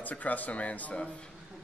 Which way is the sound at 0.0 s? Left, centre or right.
Left.